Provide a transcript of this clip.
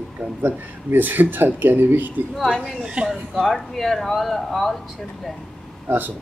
Kann. Wir sind halt gerne wichtig. No, I mean for God we are all children. Achso.